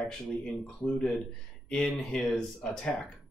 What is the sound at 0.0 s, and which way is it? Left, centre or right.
Speech, centre.